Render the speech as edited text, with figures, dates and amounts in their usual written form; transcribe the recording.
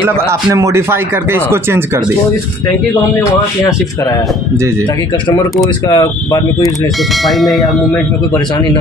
मतलब आपने मॉडिफाई करके इसको चेंज कर दिया। इस टैंकी को हमने वहाँ से यहाँ शिफ्ट कराया है। जी जी। ताकि कस्टमर को इसका बाद में कोई इसको सफाई में या मूवमेंट में कोई परेशानी ना।